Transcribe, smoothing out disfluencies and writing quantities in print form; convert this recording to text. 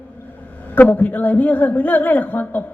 ก็บอกผิดอะไรพี่ค่ะ มึงเลิกเล่นละครตบ